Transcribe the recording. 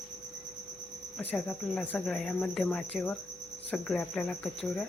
अशाच आपल्याला सगळ्या या मध्यम आचेवर सगळ्या आपल्याला कचोऱ्या.